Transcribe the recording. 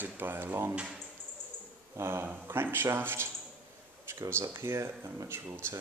By a long crankshaft, which goes up here and which will turn.